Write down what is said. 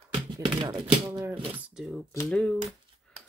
Get another color. Let's do blue.